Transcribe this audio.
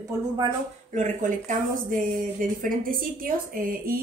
Polvo urbano lo recolectamos de diferentes sitios y